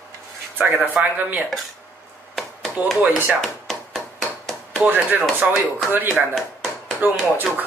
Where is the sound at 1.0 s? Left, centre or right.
Centre.